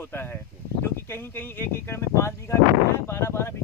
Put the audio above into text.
होता है, क्योंकि कहीं कहीं एक एकड़ में 5 बीघा भी है, 12-12 बीघा।